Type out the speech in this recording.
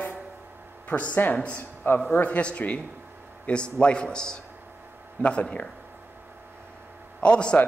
Percent of Earth history is lifeless. Nothing here. All of a sudden,